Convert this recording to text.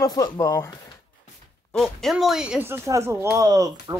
Football. Well, Emily just has a love.